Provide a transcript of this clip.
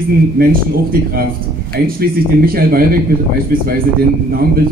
Menschen auch die Kraft, einschließlich den Michael Ballweg beispielsweise, den Namen will ich